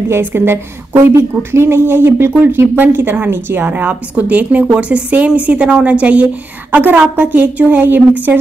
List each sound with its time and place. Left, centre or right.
0.1 s a woman's voice: right